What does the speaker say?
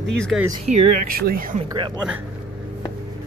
These guys here, actually, let me grab one.